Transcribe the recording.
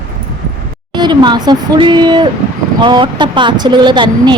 ഈ ഒരു മാസം ഫുൾ ഓട്ടപ്പാച്ചിലുകൾ തന്നെ.